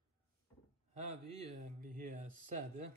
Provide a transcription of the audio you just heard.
هذه اللي هي السادة.